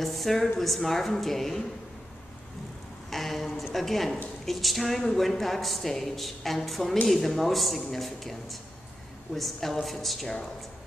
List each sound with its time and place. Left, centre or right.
0.0 s a woman's voice: centre
3.1 s a woman's voice: centre